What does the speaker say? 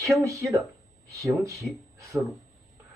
清晰的行棋思路。